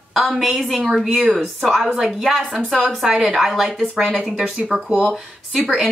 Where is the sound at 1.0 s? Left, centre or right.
Centre.